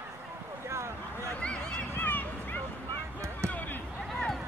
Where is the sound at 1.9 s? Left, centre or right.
Left.